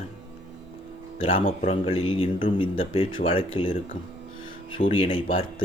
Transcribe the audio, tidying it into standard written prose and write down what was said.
கிராமப்புறங்களில் இன்றும் இந்த பேச்சு வழக்கில் இருக்கும். சூரியனை பார்த்து.